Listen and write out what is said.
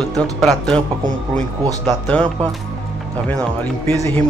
Tanto para a tampa como para o encosto da tampa. Tá vendo? A limpeza e